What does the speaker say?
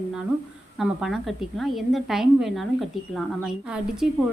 வேணாலும் நம்ம பணம் கட்டிக்கலாம். எந்த டைம் வேணாலும் கட்டிக்கலாம். நம்ம டிஜிகோல்டு.